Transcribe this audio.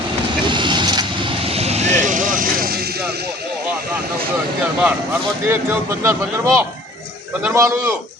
2, 3, 4, 5, 6, 7, 8, 9, 10, 11, 12, 12માં 13, 14, 15, 15માં, 15માં આલું છું.